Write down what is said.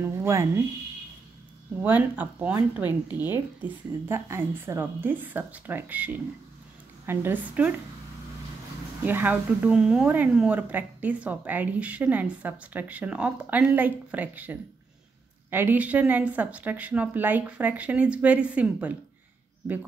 1, 1 upon 28. This is the answer of this subtraction. Understood? You have to do more and more practice of addition and subtraction of unlike fraction. Addition and subtraction of like fraction is very simple because